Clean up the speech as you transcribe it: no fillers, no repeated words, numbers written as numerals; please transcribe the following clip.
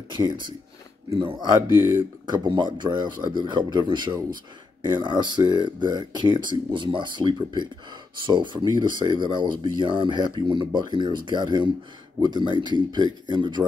Kancey. You know, I did a couple mock drafts. I did a couple different shows, and I said that Kancey was my sleeper pick. So for me to say that I was beyond happy when the Buccaneers got him with the 19th pick in the draft.